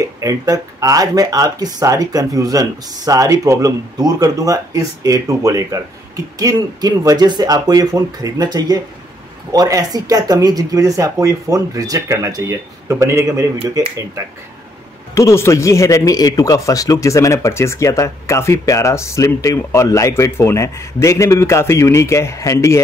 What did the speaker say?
And तक। आज मैं आपकी सारी कंफ्यूजन, सारी प्रॉब्लम दूर कर दूंगा इस A2 को लेकर कि किन किन वजह से आपको ये फ़ोन खरीदना चाहिए और ऐसी क्या कमी है जिनकी वजह से आपको ये फ़ोन रिजेक्ट करना चाहिए। तो बने रहिएगा मेरे वीडियो के एंड तक। तो दोस्तों ये है Redmi A2 का फर्स्ट लुक जिसे मैंने परचेस किया था। काफ़ी प्यारा, स्लिम ट्रिम और light weight phone है। देखने में भी काफ़ी यूनिक है, हैंडी है।